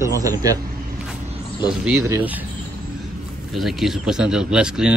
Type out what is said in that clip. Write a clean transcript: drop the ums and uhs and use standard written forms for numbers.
Vamos a limpiar los vidrios. Es aquí supuestamente el glass cleaner.